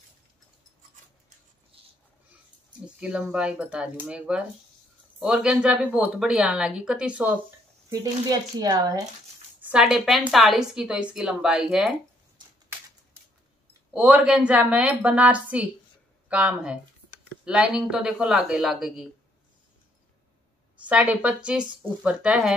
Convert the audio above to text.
इसकी लंबाई बता दूं मैं एक बार। ऑर्गेंजा भी बहुत बढ़िया आने लगी, कति सॉफ्ट, फिटिंग भी अच्छी आवा है। 45.5 की तो इसकी लंबाई है। ऑर्गेंजा में बनारसी काम है, लाइनिंग तो देखो लागे लागेगी। 25.5 ऊपर तय है।